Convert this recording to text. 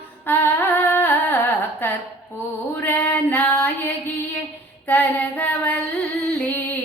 ஆ கற்பூர நாயகியே கனகவல்லி.